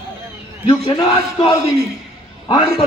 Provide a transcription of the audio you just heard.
You cannot call the honourable.